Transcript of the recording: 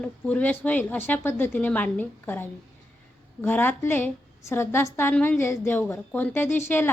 पूर्वेस होईल अशा पद्धतीने मांडणी करावी. घरातले श्रद्धास्थान म्हणजेच देवघर कोणत्या दिशेला?